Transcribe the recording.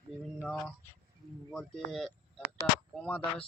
বিভিন্ন বলতে একটা কমা দামে।